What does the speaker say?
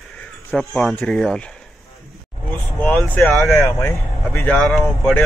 सब 5 रियाल। उस मॉल से आ गया मैं, अभी जा रहा हूँ बड़े।